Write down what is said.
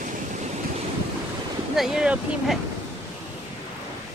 Is that your little peam hut?